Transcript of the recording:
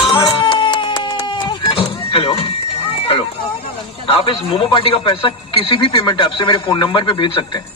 Hello hello, आप इस momo party का पैसा किसी भी पेमेंट ऐप से मेरे फोन नंबर पे भेज सकते हैं।